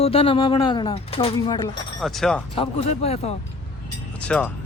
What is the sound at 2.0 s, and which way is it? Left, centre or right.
Speech, centre.